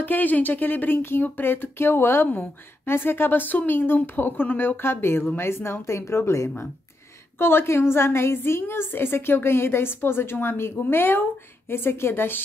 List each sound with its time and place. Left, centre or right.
0.0 s a woman's voice: left